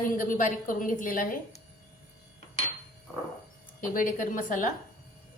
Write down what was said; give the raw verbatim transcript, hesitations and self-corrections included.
हिंग मी बारीक करून घेतलेला आहे. हे बेडेकर मसाला.